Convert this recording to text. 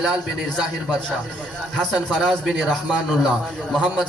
Bilal bin Zahir Badshah, Hasan Faraz bin Rahmanullah, Muhammad.